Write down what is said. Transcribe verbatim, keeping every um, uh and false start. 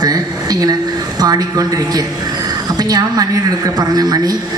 ഇങ്ങനെ പാടിക്കൊണ്ടിരിക്കുക. അപ്പം ഞാൻ മണിയുടെ അടുക്ക പറഞ്ഞു, മണി.